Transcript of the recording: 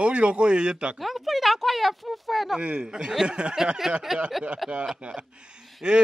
Owulira okoye ettaka? Mpulira nkoye enfuufu eno.